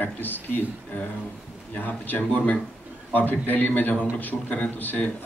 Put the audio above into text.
Practice की यहाँ पे चेंबूर में और फिर दिल्ली में जब हम लोग शूट कर रहे हैं तो उससे।